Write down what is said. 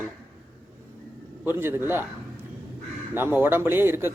புரிஞ்சுதுங்களா? நம்ம உடம்புலயே இருக்க.